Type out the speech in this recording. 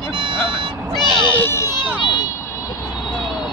Sí.